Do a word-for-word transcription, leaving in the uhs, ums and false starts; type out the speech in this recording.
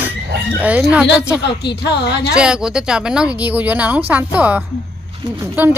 Ấy nó nó chỉ có kỳ thơ nhá. Chị của tôi cho bên nó kỳ của nào nó sáng tuổi. Tôi.